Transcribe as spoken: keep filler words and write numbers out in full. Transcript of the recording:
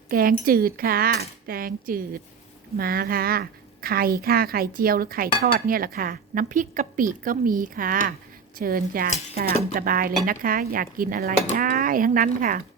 แกงจืดค่ะ แกงจืดมาค่ะ ไข่ค่ะ ไข่เจียวหรือไข่ทอดเนี่ยแหละค่ะ น้ำพริกกะปิก็มีค่ะ เชิญจ้ะตามสบายเลยนะคะ อยากกินอะไรได้ทั้งนั้นค่ะ